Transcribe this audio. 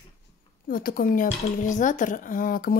Вот такой у меня пульверизатор.